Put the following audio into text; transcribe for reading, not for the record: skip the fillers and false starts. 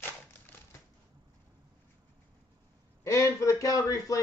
And for the Calgary Flames,